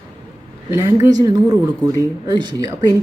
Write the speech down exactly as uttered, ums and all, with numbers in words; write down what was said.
ലാംഗ്വേജിന് നൂറ് കൊടുക്കൂലേ? അത് ശരി. അപ്പോൾ എനിക്ക്.